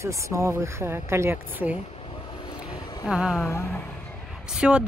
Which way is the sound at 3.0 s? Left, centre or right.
Centre.